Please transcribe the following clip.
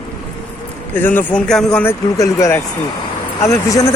এই জন্য ফোনকে আমি অনেক লুকে লুকে রাখছি। আপনি পিছনে।